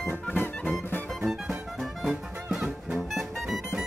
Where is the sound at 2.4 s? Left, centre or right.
Centre.